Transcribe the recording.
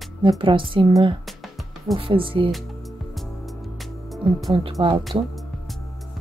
Na próxima vou fazer um ponto alto.